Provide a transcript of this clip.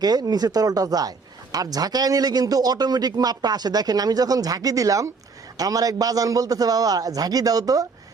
নিচে তরলটা যায়। আর ঝাঁকায় নিলে কিন্তু অটোমেটিক মাপটা আসে। দেখেন আমি যখন ঝাঁকি দিলাম, আমার এক বাজান বলতেছে বাবা ঝাঁকি দাও তো।